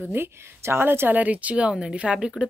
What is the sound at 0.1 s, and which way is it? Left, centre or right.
A woman's voice, right.